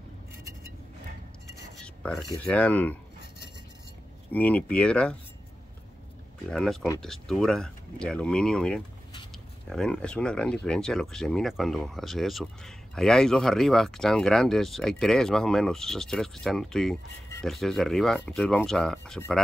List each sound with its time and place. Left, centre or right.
2.0 s speech: centre
4.3 s speech: centre
6.5 s speech: centre